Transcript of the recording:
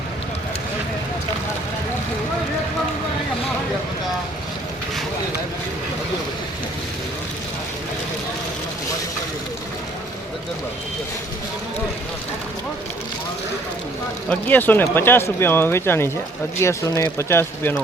1150 રૂપિયામાં વેચાણી છે. 1150 રૂપિયાનો.